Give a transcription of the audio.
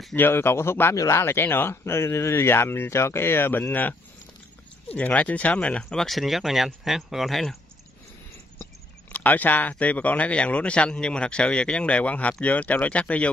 Vô yêu cầu có thuốc bám vô lá là cháy nữa, nó làm cho cái bệnh vàng lá chín sớm này nè, nó phát sinh rất là nhanh ha, bà con thấy nè. Ở xa thì bà con thấy cái vàng lúa nó xanh, nhưng mà thật sự về cái vấn đề quang hợp vô trao đổi chất để vô.